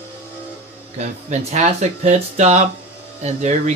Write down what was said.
Got a fantastic pit stop, and there we